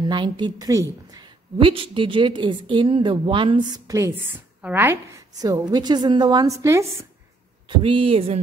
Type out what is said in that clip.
93. Which digit is in the ones place? All right. So which is in the ones place? 3 is in